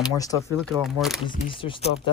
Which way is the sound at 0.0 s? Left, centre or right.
Centre.